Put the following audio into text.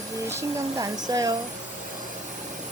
신경도 안 써요.